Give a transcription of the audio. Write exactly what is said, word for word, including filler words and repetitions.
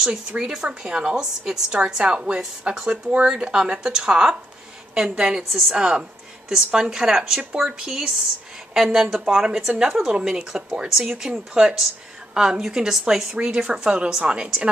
Actually three different panels. It starts out with a clipboard um, at the top, and then it's this, um, this fun cutout chipboard piece, and then the bottom it's another little mini clipboard. So you can put, um, you can display three different photos on it. And